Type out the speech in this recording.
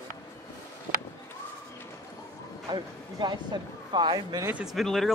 You guys said 5 minutes. It's been literally.